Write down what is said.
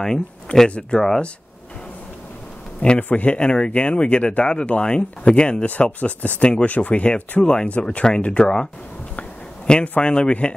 Line as it draws. And if we hit enter again, we get a dotted line. Again, this helps us distinguish if we have two lines that we're trying to draw. And finally, we hit